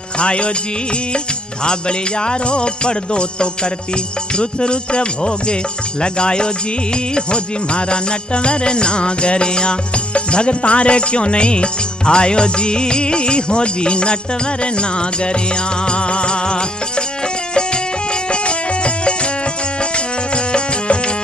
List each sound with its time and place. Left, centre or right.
0.2 s music: left
18.3 s music: left
20.3 s music: left